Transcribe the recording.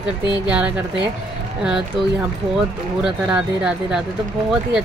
करते हैं, 11 करते हैं। तो यहाँ बहुत हो रहा था राधे राधे राधे, तो बहुत ही।